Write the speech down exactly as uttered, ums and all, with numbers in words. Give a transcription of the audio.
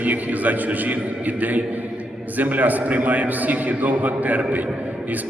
І за чужих ідей. Земля сприймає всіх і довго терпить, і.